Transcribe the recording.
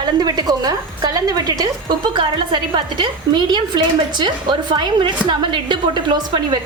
கலந்து விட்டுக்கோங்க. கலந்து விட்டுட்டு உப்பு காரெல்லாம் சரி பார்த்துட்டு மீடியம் ஃப்ளேம் வச்சு ஒரு 5 மினிட்ஸ் நாம லிட்டு போட்டு க்ளோஸ் பண்ணி.